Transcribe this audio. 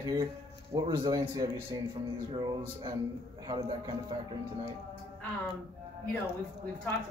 Here, what resiliency have you seen from these girls, and how did that kind of factor in tonight? You know, we've talked.